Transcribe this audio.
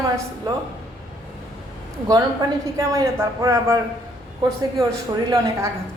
মারছিল, গরম পানি ফিকা মাইরা তারপর আবার করছে কি, ওর শরীরে অনেক আঘাত।